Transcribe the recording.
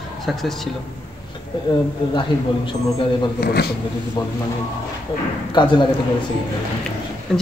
Success ছিল। রাহির bowling সম্পর্কে আর এবারের বোলিং সম্পর্কে যদি বলেন, মানে কাজে লাগাতে পেরেছে কিনা এরকম।